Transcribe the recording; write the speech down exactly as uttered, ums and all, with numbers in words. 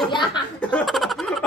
Yeah.